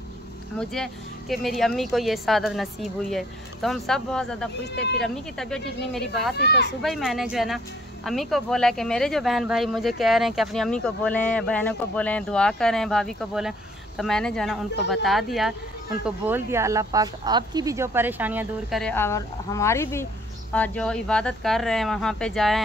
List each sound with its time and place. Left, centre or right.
1.3 s speech: centre
4.7 s speech: left
5.0 s speech: centre
6.3 s speech: left
6.8 s speech: centre